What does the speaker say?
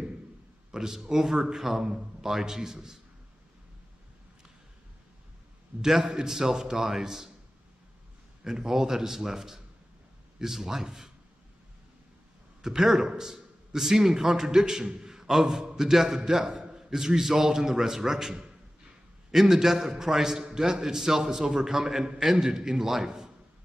But is overcome by Jesus. Death itself dies, and all that is left is life. The paradox, the seeming contradiction of the death of death, is resolved in the resurrection. In the death of Christ, death itself is overcome and ended in life.